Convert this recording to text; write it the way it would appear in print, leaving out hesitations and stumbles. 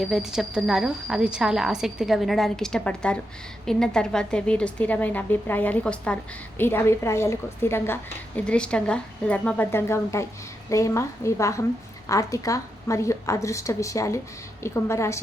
ఏవైతే చెప్తున్నారో అది చాలా ఆసక్తిగా వినడానికి ఇష్టపడతారు. విన్న తర్వాతే వీరు స్థిరమైన అభిప్రాయానికి వస్తారు. వీరి అభిప్రాయాలకు స్థిరంగా, నిర్దిష్టంగా, ధర్మబద్ధంగా ఉంటాయి. ప్రేమ, వివాహం, ఆర్థిక మరియు అదృష్ట విషయాలు ఈ కుంభరాశి.